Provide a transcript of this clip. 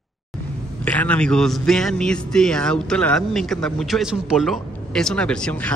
Vean, amigos, vean este auto. La verdad me encanta mucho. Es un Polo, es una versión.